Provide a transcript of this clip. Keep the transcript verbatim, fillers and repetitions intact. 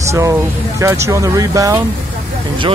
So catch you on the rebound. Enjoy.